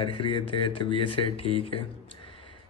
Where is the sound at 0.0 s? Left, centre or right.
Centre.